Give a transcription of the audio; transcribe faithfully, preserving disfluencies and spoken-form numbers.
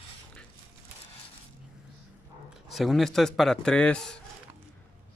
Según esto es para tres.